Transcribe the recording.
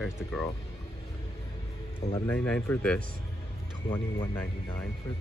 There's the girl. $11.99 for this, $21.99 for